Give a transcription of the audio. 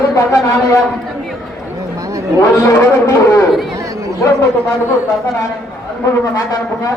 தங்க நாணயம். உசிலம்பட்டி மாட்டுக்கு ஒரு தங்க நாணயம். அன்பு மாட்டை அனுப்புங்க.